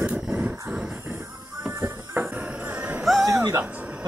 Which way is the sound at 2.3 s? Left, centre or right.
Right.